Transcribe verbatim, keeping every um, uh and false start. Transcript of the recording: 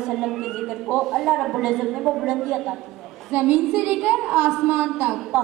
वसल्लम के जिक्र को अल्लाह रब्बुल इज़्ज़त ने वो बुलंदी अता की है। ज़मीन से लेकर आसमान तक।